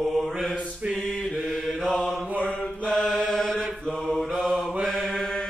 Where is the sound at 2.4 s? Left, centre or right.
Centre.